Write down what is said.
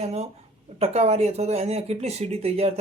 એનો ટકાવારી અથવા તો એને કેટલી સીડી તૈયાર.